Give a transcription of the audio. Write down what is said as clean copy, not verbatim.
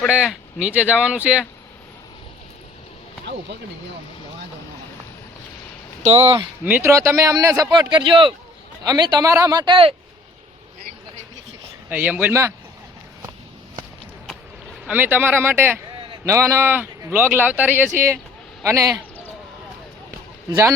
આપણે નીચે જવાનું છે. આવું પકડી લેવાનું એટલે વાંધો ન આવે. તો મિત્રો, તમે અમને સપોર્ટ કરજો, અમે તમારા માટે, એમ બોલમાં, અમે તમારા માટે નવા નવા બ્લોગ લાવતા રહીએ છીએ અને જાન.